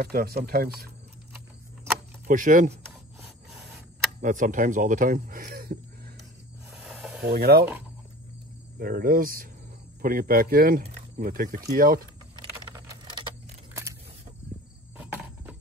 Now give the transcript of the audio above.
Have to sometimes push in. Not sometimes, all the time. Pulling it out. There it is. Putting it back in. I'm going to take the key out.